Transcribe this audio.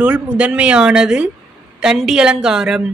முதன்மையானது தண்டியலங்காரம்.